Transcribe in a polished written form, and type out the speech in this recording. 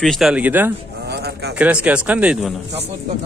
Beshtaligida kraskasi qanday edi buni?